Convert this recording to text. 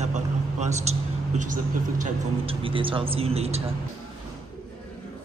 About half past, which is a perfect time for me to be there, so I'll see you later.